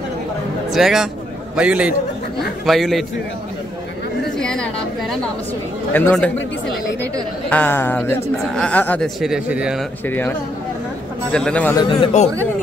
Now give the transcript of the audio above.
Srekha, why you late? Why you late? എന്തുകൊണ്ട്? ആ അതെ, അതെ, ശരിയാണ് ശരിയാണ്. ചെല്ലനെ വന്നിട്ടുണ്ട്. ഓ.